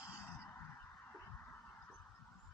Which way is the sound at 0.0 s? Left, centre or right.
Left.